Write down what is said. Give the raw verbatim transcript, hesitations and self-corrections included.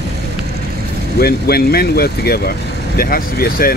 When when men work together, there has to be a certain.